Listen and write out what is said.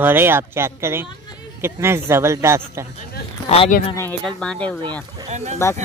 घोड़े आप चेक करें कितने ज़बरदस्त हैं। आज इन्होंने इधर बांधे हुए हैं बस।